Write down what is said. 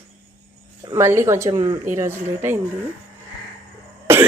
మళ్ళీ కొంచెం ఈరోజు లేట్ అయింది.